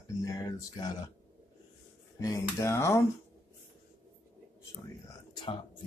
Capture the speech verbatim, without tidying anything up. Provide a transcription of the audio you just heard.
In there that's gotta hang down. Show you the top view.